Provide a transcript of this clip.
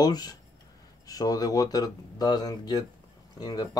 So the water doesn't get in the